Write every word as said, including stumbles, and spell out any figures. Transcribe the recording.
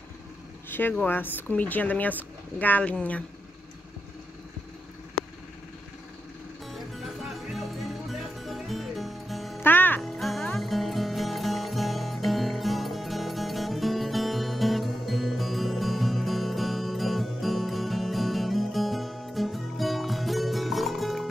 Chegou as comidinhas das minhas galinhas. Tá? Aham.